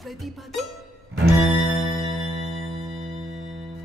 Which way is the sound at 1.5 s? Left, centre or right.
Centre.